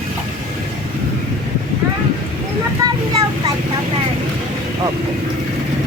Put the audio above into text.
Pinapandaw pa ito, mami. Opo.